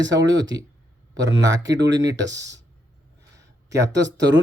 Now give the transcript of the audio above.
सावळी होती, पर नाकी डोळी नीटस. त्यातच तरुण.